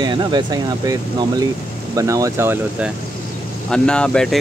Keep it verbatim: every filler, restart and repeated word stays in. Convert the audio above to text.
हैं ना, वैसा यहाँ पे नॉर्मली बना हुआ चावल होता है। अन्ना बैठे।